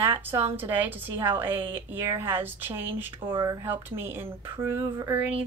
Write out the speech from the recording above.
That song today to see how a year has changed or helped me improve or anything.